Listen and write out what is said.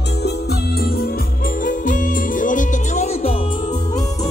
Qué bonito, qué bonito.